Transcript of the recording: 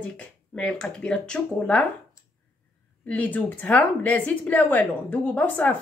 ديك معلقه كبيرة شوكولا اللي ذوبتها بلا زيت بلا والو، مذوبه وصافي.